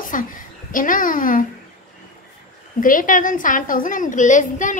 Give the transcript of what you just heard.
ஏன்னா greater than 7000 and less than.